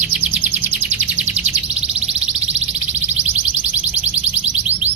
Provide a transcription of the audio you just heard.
(no speech)